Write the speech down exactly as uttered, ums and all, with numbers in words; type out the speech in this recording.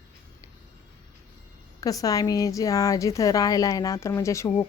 कसं आम्ही ज्या जिथं राहायला आहे ना, तर म्हणजे अशी.